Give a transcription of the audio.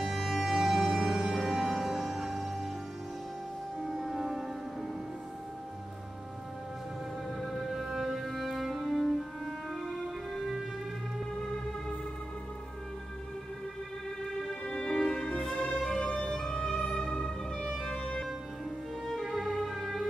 (no speech)